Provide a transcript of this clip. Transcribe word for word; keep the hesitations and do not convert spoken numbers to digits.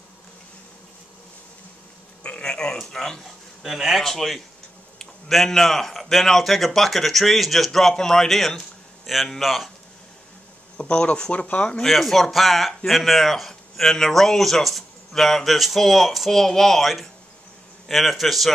That one's done. Then actually, then uh, then I'll take a bucket of trees and just drop them right in, and uh, About a foot apart, maybe? yeah, foot apart, Yeah. and uh, and the rows of the there's four four wide, and if it's uh,